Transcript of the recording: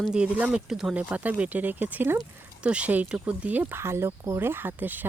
দিয়ে দিলাম একটু ধনেপাতা বেটে রেখেছিলাম, তো সেইটুকু দিয়ে ভালো করে হাতের।